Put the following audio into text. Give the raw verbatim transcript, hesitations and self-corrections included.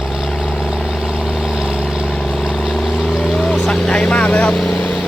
โอ้สะใจมากเลยครับ